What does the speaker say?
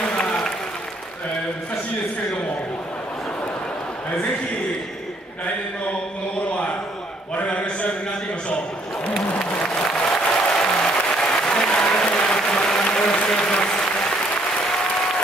が、難しいですけれども、ぜひ来年のこの頃は我々が主役になっていきましょう。よろしくお願いします。